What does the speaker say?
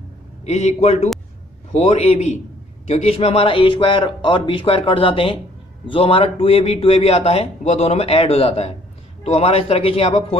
Is equal to 4ab, क्योंकि इसमें हमारा ए स्क्वायर और B square cut जाते हैं, जो हमारा 2ab 2ab आता है वो दोनों में ऐड हो जाता है। तो हमारा इस तरीके से यहाँ पर 4।